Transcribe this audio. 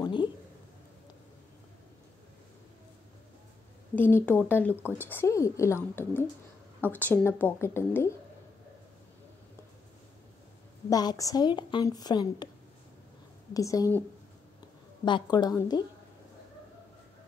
దీని total look వచ్చేసి ఇలా ఉంటుంది. ఒక చిన్న పాకెట్ ఉంది. Back side and front design back కూడా ఉంది.